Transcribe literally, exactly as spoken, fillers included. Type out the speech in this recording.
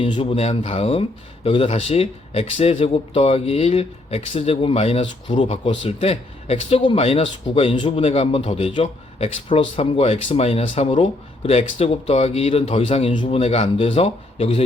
인수분해한 다음 여기다 다시 x의 제곱 더하기 일, x제곱 마이너스 구로 바꿨을 때 x제곱 마이너스 구가 인수분해가 한 번 더 되죠. x 플러스 삼과 x 마이너스 삼으로. 그리고 x제곱 더하기 일은 더 이상 인수분해가 안 돼서 여기서.